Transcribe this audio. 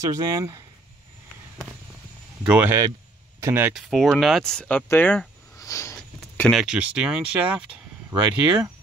In. Go ahead, connect 4 nuts up there. Connect your steering shaft right here.